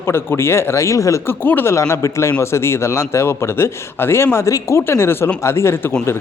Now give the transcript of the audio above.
கூடிய ரயில்களுக்கு கூடுதலான பிட்லைன் வசதி இதெல்லாம் தேவைப்படுது. அதே மாதிரி கூட்ட நெரிசலும் அதிகரித்து கொண்டு.